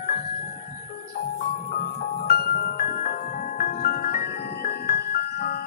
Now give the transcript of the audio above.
(no speech)